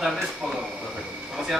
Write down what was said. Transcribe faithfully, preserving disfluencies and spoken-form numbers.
Tardes por, ¿cómo se llama?